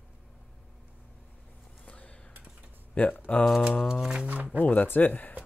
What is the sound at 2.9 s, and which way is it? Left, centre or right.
Speech, left.